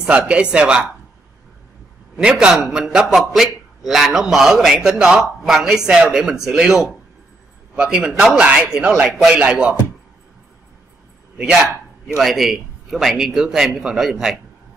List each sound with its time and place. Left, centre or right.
0.3 s a man's voice: centre
2.1 s a man's voice: centre
12.2 s a man's voice: centre